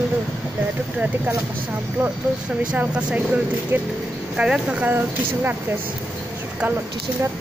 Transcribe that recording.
Nah itu berarti kalau kesamplok tuh semisal kesenggol dikit kalian bakal disengat guys. Kalau disengat.